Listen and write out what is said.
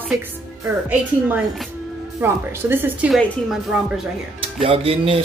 6 or 18-month rompers. So this is two 18-month rompers right here. Y'all getting this?